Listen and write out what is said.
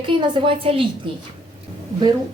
Який називається літній. Беру.